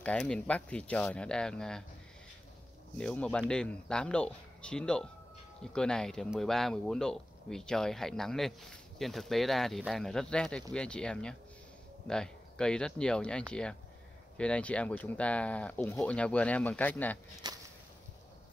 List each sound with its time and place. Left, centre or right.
0.0 s speech: centre
3.0 s speech: centre
17.4 s whip: centre